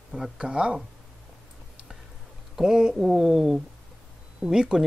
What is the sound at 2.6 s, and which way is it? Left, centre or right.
Speech, centre.